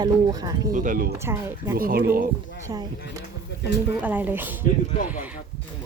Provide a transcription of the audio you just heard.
รูค่ะพี่ รู้แต่รู ใช่อย่างอื่นไม่รู้ ใช่ มันไม่รู้อะไรเลย เดี๋ยวหยุดกล้องก่อนครับ